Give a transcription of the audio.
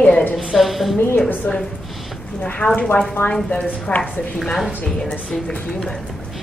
And so for me, it was sort of, you know, how do I find those cracks of humanity in a superhuman?